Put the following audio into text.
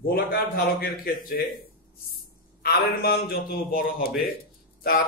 গোলাকার ধারকের ক্ষেত্রে আর এর মান যত বড় হবে তার